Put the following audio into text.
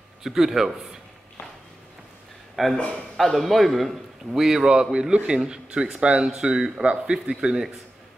To good health. And at the moment, we're looking to expand to about 50 clinics.